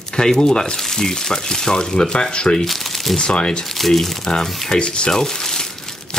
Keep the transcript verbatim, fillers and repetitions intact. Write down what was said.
Cable that's used for actually charging the battery inside the um, case itself.